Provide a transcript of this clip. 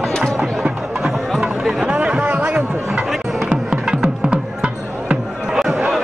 అలాగే.